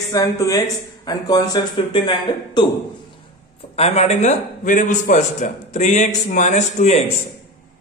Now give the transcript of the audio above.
And 2x and constants 15 and 2. I am adding the variables first. 3x minus 2x.